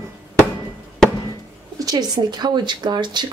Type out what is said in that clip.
İçerisindeki havacıklar çık.